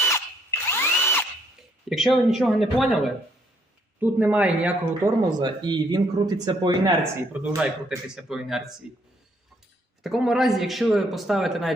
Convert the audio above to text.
Якщо ви нічого не поняли, тут немає ніякого тормоза, і він крутиться по інерції, продовжує крутитися по інерції. В такому разі, якщо ви поставите навіть